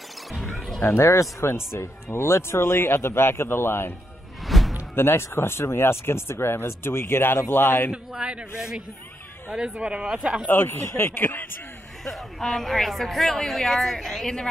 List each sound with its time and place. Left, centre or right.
0.3 s music: centre
0.8 s speech: left
4.5 s music: centre
4.9 s speech: left
7.9 s speech: right
9.8 s speech: right
10.5 s speech: left
11.1 s a sound: left
12.0 s a woman's voice: centre